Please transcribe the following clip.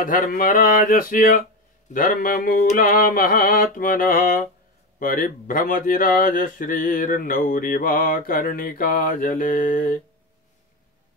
धर्मराजस्य धर्ममूला महात्मनः परिभ्रमति राजश्रीर्नौरिवा कर्णिका जले।